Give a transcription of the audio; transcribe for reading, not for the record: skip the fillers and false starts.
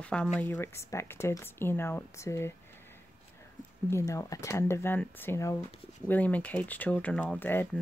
Family, you're expected, you know, to, you know, attend events. You know, William and Kate's children all did.